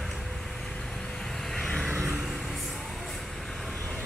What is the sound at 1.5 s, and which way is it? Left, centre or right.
Vehicle, centre.